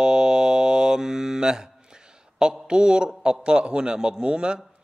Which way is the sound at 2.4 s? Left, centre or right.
Centre.